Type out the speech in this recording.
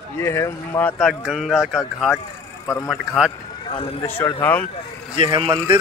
ये है माता गंगा का घाट, परमट घाट, आनंदेश्वर धाम। ये है मंदिर।